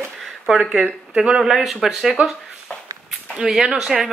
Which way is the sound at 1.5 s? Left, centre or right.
Centre.